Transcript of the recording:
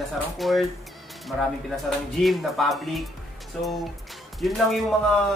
Pinasarang court, maraming pinasarang gym na public. So, yun lang yung mga